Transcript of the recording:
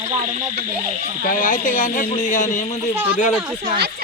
అయితే కానీ 8 కానీ ఏముంది, పొద్దుగాల వచ్చి.